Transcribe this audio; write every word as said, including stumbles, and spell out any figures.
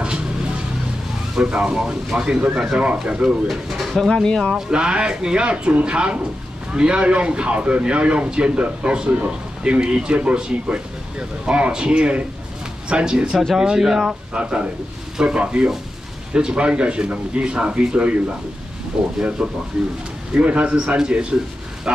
好搞吼，赶紧好搞走啊，食阁有的。陈汉你好。来，你要煮汤，你要用烤的，你要用煎的，都适合，因为伊这无生过。哦，青的三节刺，巧巧你好。三十的，做大支哦，这一包应该是两支、三支左右啦。哦，这做大支，因为它是三节刺。